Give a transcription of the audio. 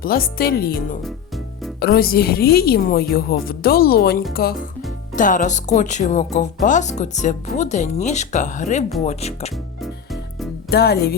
Пластиліну. Розігріємо його в долоньках та розкочуємо ковбаску, це буде ніжка грибочка. Далі.